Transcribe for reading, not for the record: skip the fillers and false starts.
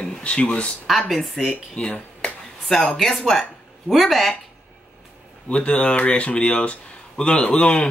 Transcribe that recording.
She was. I've been sick. Yeah. So guess what? We're back with the reaction videos. We're gonna.